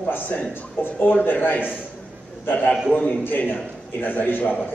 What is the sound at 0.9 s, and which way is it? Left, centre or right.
Speech, left.